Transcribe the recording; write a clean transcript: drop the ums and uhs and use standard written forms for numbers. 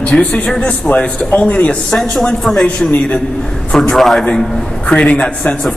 Reduces your displays to only the essential information needed for driving, creating that sense of